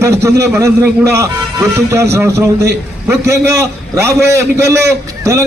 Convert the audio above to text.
పరిస్థితిని మనందరం కూడా గుర్తించాల్సిన అవసరం ఉంది. ముఖ్యంగా రాబోయే ఎన్నికల్లో తెలంగాణ.